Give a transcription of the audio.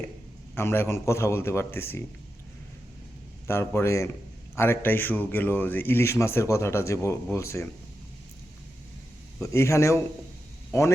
আমরা এখন কথা বলতে পারতেছি। তারপরে আরেকটা ইস্যু গেল যে ইলিশ মাছের কথাটা যে বলছে, তো এখানেও অনেক।